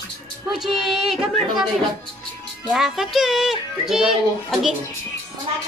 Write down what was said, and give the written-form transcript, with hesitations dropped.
Puchi, come here, come here. Ya, Kuchi, Kuchi. Agi.